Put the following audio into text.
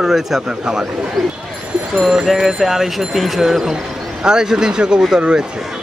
রয়েছে আপনার খামারে? তো দেখা গেছে 250-300 এরকম। 250-300 কবুতর রয়েছে।